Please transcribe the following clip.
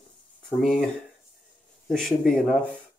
For me, this should be enough.